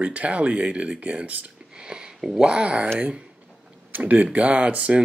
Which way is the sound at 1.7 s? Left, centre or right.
Centre.